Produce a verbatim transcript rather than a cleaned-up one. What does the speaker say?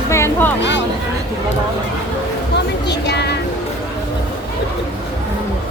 แมนพ่อ เพราะมันกรีดยาง อืม